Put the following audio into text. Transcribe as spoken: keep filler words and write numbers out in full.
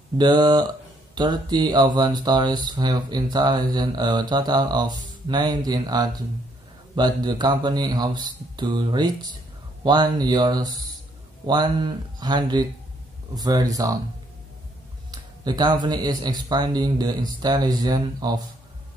The thirty open stores have installed a total of nineteen A T Ms, but the company hopes to reach one hundred very soon. The company is expanding the installation of.